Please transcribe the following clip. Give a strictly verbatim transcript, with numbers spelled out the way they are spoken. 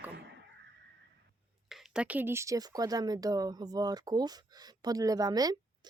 Takie liście wkładamy do worków, podlewamy.